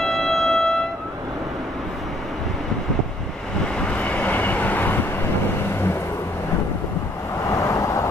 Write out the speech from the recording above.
(no speech)